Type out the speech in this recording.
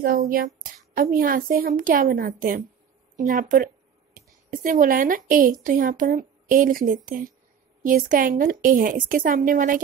का हो गया। अब यहाँ से हम क्या बनाते हैं, यहाँ पर इसने बोला है ना ए, तो यहाँ पर हम ए लिख लेते हैं। ये इसका एंगल ए है, इसके सामने वाला क्या।